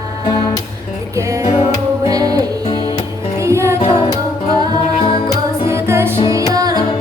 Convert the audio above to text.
တကယ်တော့ဝေးရတော့ကွာကိုစီတရှိရ။